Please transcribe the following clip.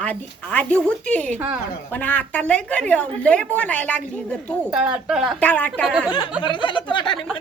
आधी आधी होती, पण आता लय गरी लय बोलायला लागली ग तू. टळा टळा. टाळा टाळा. बरं झालं तोंडाने.